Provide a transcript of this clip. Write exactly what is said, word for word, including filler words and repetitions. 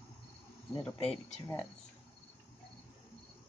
Little baby Tourette's.